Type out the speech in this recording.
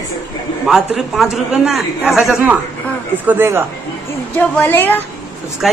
मात्र 5 रुपए में ऐसा चश्मा? हाँ। किसको देगा? जो बोलेगा। सब्सक्राइब।